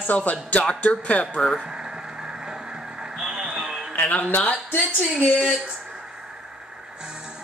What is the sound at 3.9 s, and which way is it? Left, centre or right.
Music, left.